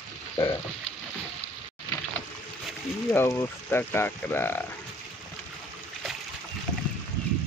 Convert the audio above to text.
কি অবস্থা কাঁকড়া।